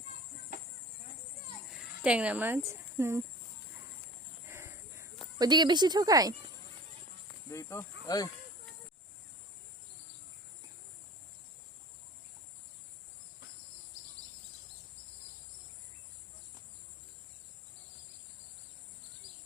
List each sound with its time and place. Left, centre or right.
1.8 s speech: centre
4.4 s a sound: centre
5.4 s a woman's voice: centre
7.5 s speech: centre